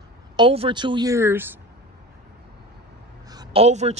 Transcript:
Over 2 years. Over